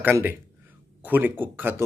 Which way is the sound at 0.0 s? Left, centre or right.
Right.